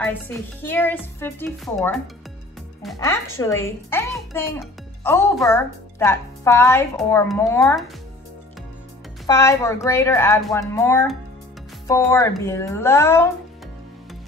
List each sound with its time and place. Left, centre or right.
0.0 s speech: centre
3.0 s speech: centre
9.2 s speech: centre